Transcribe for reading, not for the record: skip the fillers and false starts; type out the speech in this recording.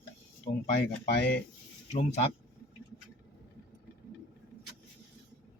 ตรงไปก็ไป หล่มสัก